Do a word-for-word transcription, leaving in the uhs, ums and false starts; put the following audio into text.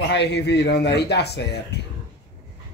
Vai revirando aí, dá certo.